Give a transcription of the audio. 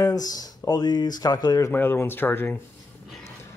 All these calculators, my other one's charging.